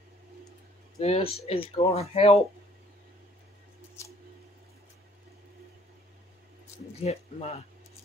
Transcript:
This is going to help get my